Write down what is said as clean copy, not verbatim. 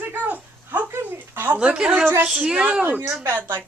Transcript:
Girls, how come her Look at how dress is not on cute. your bed like